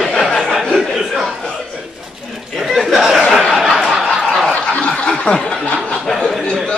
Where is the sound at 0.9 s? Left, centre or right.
Centre.